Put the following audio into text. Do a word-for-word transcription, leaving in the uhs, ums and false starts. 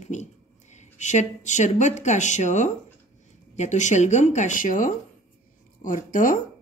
शरबत का श या तो शलगम का श और त।